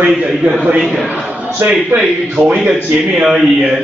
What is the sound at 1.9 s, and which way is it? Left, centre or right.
Speech, centre.